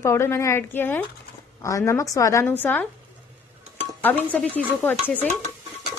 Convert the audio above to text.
Powder मैंने add किया है और नमक स्वादानुसार। अब इन सभी चीज़ों को अच्छे से।